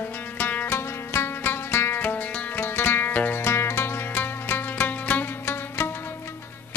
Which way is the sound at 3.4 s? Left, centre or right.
Left.